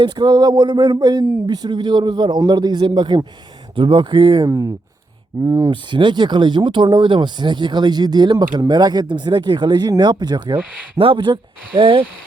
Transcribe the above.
Games kanalına abone olmayı unutmayın. Bir sürü videolarımız var. Onları da izleyin bakayım. Dur bakayım. Sinek yakalayıcı mı tornavida mı? Sinek yakalayıcıyı diyelim bakalım. Merak ettim. Sinek yakalayıcı ne yapacak ya? Ne yapacak?